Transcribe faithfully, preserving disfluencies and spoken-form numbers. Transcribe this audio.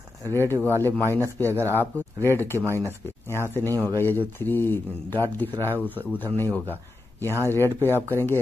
Red वाले minus पे अगर आप रेड के माइनस पे, यहाँ से नहीं होगा, ये जो थ्री डॉट दिख रहा है उस उधर नहीं होगा, यहाँ रेड पे आप करेंगे।